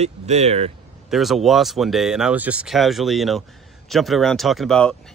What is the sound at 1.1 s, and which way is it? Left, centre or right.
Speech, centre.